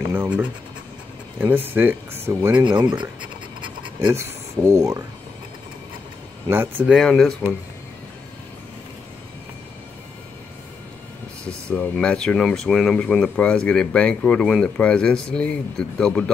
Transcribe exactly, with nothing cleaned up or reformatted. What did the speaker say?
Number and a six. The winning number is four. Not today on this one. This is uh, match your numbers, winning numbers, win the prize. Get a bankroll to win the prize instantly. The double.